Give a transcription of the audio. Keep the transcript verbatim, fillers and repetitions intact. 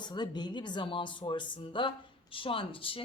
Da belli bir zaman sonrasında şu an için.